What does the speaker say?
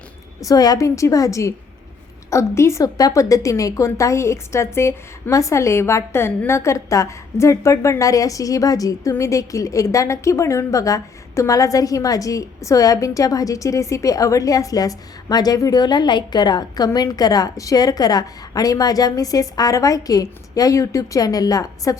सोयाबीनची भाजी अगदी सोप्या पद्धतीने कोणताही एक्स्ट्राचे मसाले वाटण न करता झटपट बनणारी अशी ही भाजी तुम्ही देखील एकदा नक्की बनवून बघा. तुम्हाला जर ही माझी सोयाबीनच्या भाजीची रेसिपी आवडली असल्यास माझ्या व्हिडिओला लाईक करा, कमेंट करा, शेअर करा आणि माझ्या मिसेस RYK या यूट्यूब चॅनलला.